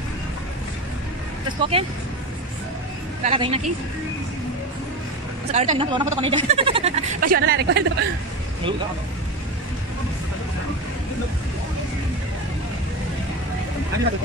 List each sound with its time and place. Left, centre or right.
1.6 s speech: centre
3.3 s speech: centre
5.5 s speech: right